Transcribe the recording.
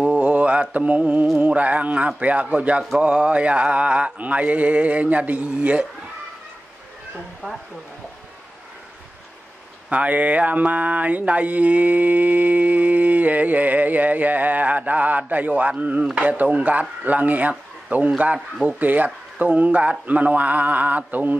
Temu orang pia ko jako ya ngai nyadi. Ai amai nai da dayuan ke tungkat langit, tungkat bukit, tungkat menua, tungkat.